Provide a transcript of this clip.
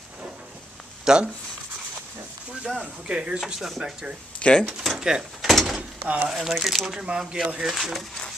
Done? Yeah, we're done. Okay, here's your stuff back, Terry. Okay. Okay. And like I told your mom, Gail, here too.